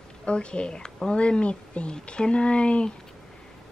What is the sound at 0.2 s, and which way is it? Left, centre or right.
Speech, left.